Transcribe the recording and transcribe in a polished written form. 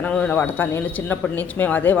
నూనె వాడతాను నేను. చిన్నప్పటి నుంచి మేము అదే.